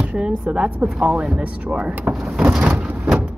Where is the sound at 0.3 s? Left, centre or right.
Right.